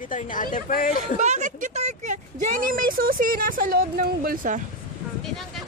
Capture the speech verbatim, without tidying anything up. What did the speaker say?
Guitar ni Ate Pearl. Bakit guitar ko yan? Jenny, may susi nasa loob ng bulsa. Tinanggal.